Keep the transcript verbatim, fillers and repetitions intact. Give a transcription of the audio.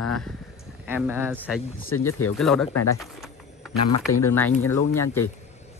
À, em sẽ xin giới thiệu cái lô đất này đây, nằm mặt tiền đường này luôn nha anh chị.